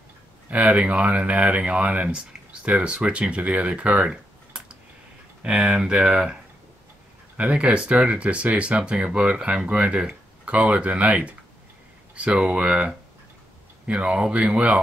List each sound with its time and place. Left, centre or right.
0.5 s speech: centre
7.3 s speech: centre